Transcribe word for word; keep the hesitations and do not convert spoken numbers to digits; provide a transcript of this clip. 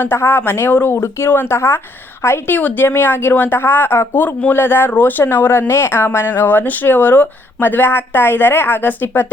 ಮನೆಯವರು ಹುಡುಕಿರುವಂತಹ I T ಉದ್ಯಮಿ ಆಗಿರುವಂತಹ ಆ, ಕೂರ್ಗ್ ಮೂಲದ ರೋಷನ್ ಅವರನ್ನೇ ಆ, ಮನ ಅನುಶ್ರೀ ಅವರು ಮದುವೆ ಆಗ್ತಾ ಇದ್ದಾರೆ ಆಗಸ್ಟ್ ಇಪ್ಪತ್ತ.